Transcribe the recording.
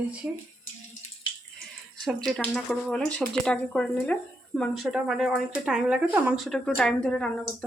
সবজি রান্না করবো বলে সবজিটা আগে করে নিলে মাংসটা মানে অনেকটা টাইম লাগে, তো মাংসটা একটু টাইম ধরে রান্না করতে।